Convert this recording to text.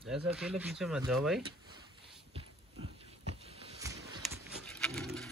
ऐसा अकेले पीछे मत जाओ भाई।